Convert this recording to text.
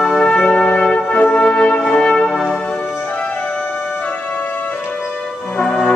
(no speech)